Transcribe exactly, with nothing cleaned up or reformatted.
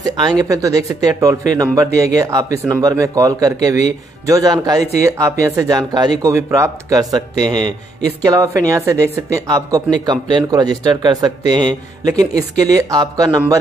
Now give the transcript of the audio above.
से आएंगे फिर तो देख सकते हैं toll free number दिए गए, आप इस नंबर में कॉल करके भी जो जानकारी चाहिए आप यहाँ से जानकारी को भी प्राप्त कर सकते हैं। इसके अलावा फिर यहाँ से देख सकते हैं आपको अपनी कंप्लेन को रजिस्टर कर सकते हैं, लेकिन इसके लिए आपका नंबर।